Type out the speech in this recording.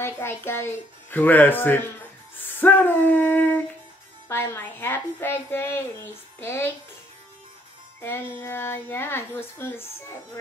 I got it. Classic Sonic! By my happy birthday, and he's big. And yeah, he was from the set.